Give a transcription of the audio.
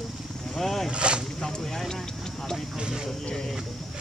អើយតបរួចហើយណាអត់មានភ័យយើង។